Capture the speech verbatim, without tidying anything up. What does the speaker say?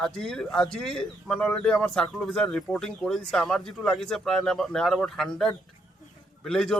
আজিৰ আজি মানে অলৰেডি আমাৰ circle officer reporting কৰি দিছে। আমাৰ যিটো লাগিছে প্ৰায় নিয়াৰ এবাউট হাণ্ড্ৰেড ভিলেজৰ।